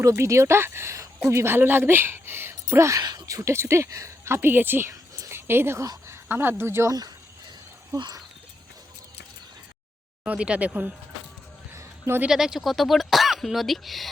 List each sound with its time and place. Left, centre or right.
0.2 s speech: right
0.9 s a woman's voice: right
3.0 s speech: right
3.5 s speech: right
4.4 s speech: right
4.9 s a sound: right
5.3 s speech: right
10.2 s speech: centre
11.7 s a sound: right
12.3 s speech: centre